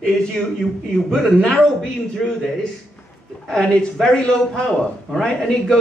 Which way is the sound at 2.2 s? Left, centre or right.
Centre.